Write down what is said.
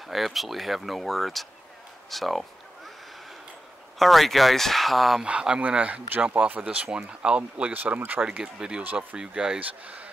I absolutely have no words. So, all right, guys, I'm gonna jump off of this one. Like I said, I'm gonna try to get videos up for you guys.